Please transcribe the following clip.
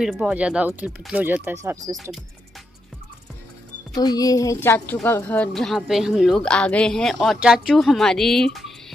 फिर बहुत ज़्यादा उथल पुथल हो जाता है सारा सिस्टम। तो ये है चाचू का घर जहाँ पे हम लोग आ गए हैं और चाचू हमारी।